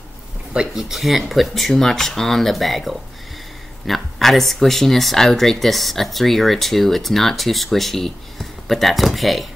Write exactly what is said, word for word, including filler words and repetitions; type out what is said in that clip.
But you can't put too much on the bagel. Now, out of squishiness, I would rate this a three or a two. It's not too squishy, but that's okay.